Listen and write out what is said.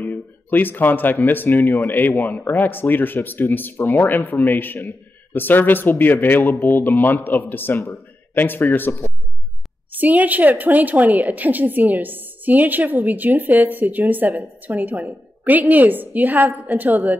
You, please contact Ms. Nuno in A1 or ask leadership students for more information. The service will be available the month of December. Thanks for your support. Senior Trip 2020, attention seniors. Senior Trip will be June 5th to June 7th, 2020. Great news! You have until the